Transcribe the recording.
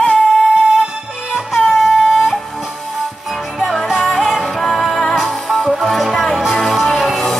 君が笑えばこの世界中に。